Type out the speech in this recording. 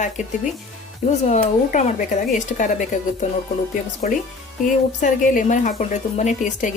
ಹಾಕಿರ್ತೀವಿ. ಊಟ ಮಾಡಬೇಕಾದಾಗ ಎಷ್ಟು ಖಾರ ಬೇಕಾಗುತ್ತೋ ನೋಡ್ಕೊಂಡು ಉಪಯೋಗಿಸ್ಕೊಳ್ಳಿ. ಈ ಉಪ್ಸಾರಿಗೆ ಲೆಮನ್ ಹಾಕೊಂಡ್ರೆ ತುಂಬಾ ಟೇಸ್ಟಿಯಾಗಿ.